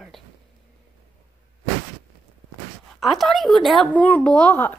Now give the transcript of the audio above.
I thought he would have more blocks.